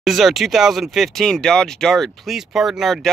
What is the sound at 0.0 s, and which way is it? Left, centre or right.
Speech, centre.